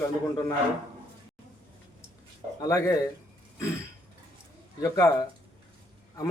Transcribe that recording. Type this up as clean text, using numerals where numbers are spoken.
అందుకుంటున్నారు. అలాగే ఈ యొక్క.